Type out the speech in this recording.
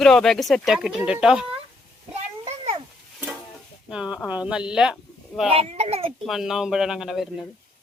Grow bag set ആക്കിയിട്ടുണ്ട് കേട്ടോ. ആ, നല്ല മണ്ണാവുമ്പോഴാണ് അങ്ങനെ വരുന്നത്.